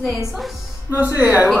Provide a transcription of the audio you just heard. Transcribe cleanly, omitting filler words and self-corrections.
De esos? No sé,